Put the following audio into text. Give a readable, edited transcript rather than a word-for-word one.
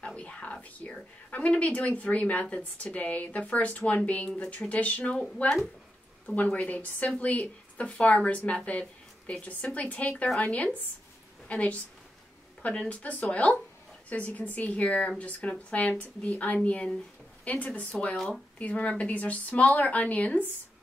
That we have here. I'm going to be doing three methods today. The first one being the traditional one, the one where they simply, it's the farmer's method. They just simply take their onions and they just put it into the soil. So as you can see here, I'm just going to plant the onion into the soil. These, remember, these are smaller onions.